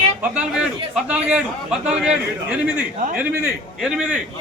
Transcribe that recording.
14 7 14 7 14 7 8 8 8.